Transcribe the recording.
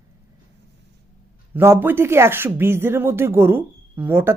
90 থেকে 120 দিনের মধ্যে গরু মোটা।